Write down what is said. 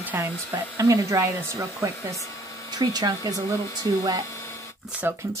Times, but I'm going to dry this real quick. This tree trunk is a little too wet. So continue.